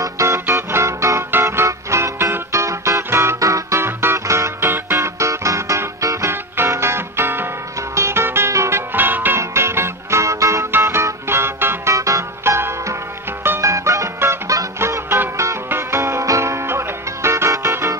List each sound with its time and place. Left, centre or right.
0.0 s music: right
3.8 s music: right
8.9 s music: right
9.4 s music: right
11.9 s music: right